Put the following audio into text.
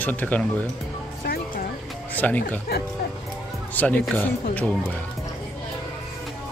선택하는 거예요? 싸니까요. 싸니까. 싸니까 좋은 거야.